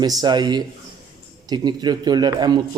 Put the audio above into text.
Mesai, teknik direktörler en mutlu.